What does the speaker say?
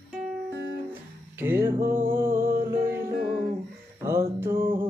কেহ লইল।